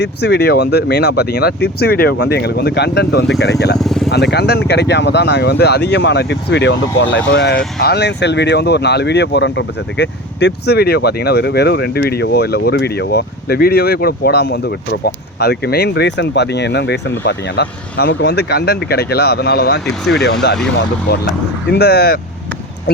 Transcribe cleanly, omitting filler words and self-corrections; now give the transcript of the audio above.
Tips video வந்து மெயினாக பார்த்தீங்கன்னா டிப்ஸ் வீடியோவுக்கு வந்து எங்களுக்கு வந்து கண்டென்ட் வந்து கிடைக்கல. அந்த கண்டென்ட் கிடைக்காம தான் நாங்கள் வந்து அதிகமான டிப்ஸ் வீடியோ வந்து போடல. இப்போ online sale video வந்து ஒரு 4 வீடியோ போடுறன்ற பட்சத்துக்கு டிப்ஸ் வீடியோ பார்த்தீங்கன்னா வெறும் 2 வீடியோவோ இல்லை ஒரு வீடியோவோ இல்லை வீடியோவே கூட போடாமல் வந்து விட்டுருப்போம். அதுக்கு மெயின் ரீசன் பார்த்தீங்க, என்ன ரீசன் பார்த்தீங்கன்னா நமக்கு வந்து கண்டென்ட் கிடைக்கல. அதனால தான் டிப்ஸ் வீடியோ வந்து அதிகமாக வந்து போடல. இந்த